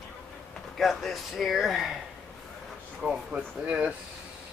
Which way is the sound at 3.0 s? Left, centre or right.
Centre.